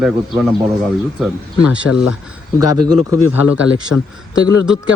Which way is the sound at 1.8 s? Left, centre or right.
Left.